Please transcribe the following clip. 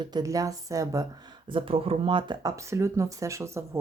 Для себе запрограмувати абсолютно все, що завгодно.